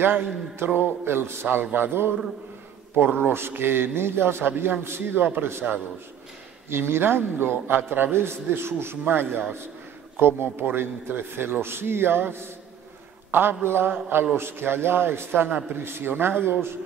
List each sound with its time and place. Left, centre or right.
0.0 s a man's voice: right
3.3 s a man's voice: right
6.7 s a man's voice: right
14.0 s a man's voice: right
14.3 s a man's voice: right